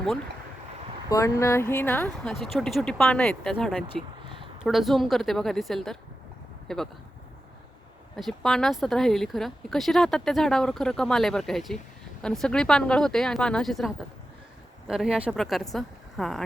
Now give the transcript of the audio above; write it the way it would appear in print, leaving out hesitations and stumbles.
लांबून. पण ही ना अशी छोटी छोटी पानं आहेत त्या झाडांची. थोडं झूम करते बघा, दिसेल तर. हे बघा, अशी पानं असतात राहिलेली. खरं ही कशी राहतात त्या झाडावर, खरं कमाल आहे बरं का ह्याची, कारण सगळी पानगळ होते आणि पानं अशीच राहतात. तर हे अशा प्रकारचं. हां.